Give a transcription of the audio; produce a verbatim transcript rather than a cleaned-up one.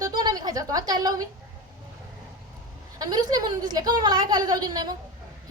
तर तोंडाने खायचा असतो, हात काय लावू मी? आणि मी रुसले म्हणून दिसले का? मला ऐकायला जाऊ दे नाही मग.